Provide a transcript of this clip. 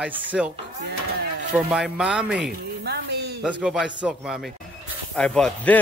Silk for my mommy. Mommy. Let's go buy silk, mommy. I bought this.